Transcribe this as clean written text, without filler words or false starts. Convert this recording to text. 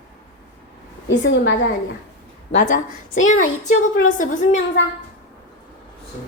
이승현 맞아, 아니야? 맞아. 승현아, each of 플러스 무슨 명사?